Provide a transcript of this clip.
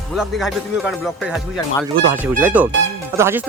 Blog দেখে হাসবে তুমিও, কারণ ব্লগটাই হাসি খুশি আর মানুষগুলো তো হাসি খুশি, তাই তো? তো হাসিস।